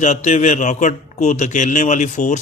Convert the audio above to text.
जाते हुए रॉकेट को धकेलने वाली फोर्स।